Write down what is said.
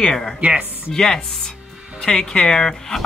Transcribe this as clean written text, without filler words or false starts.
Yes, yes. Take care.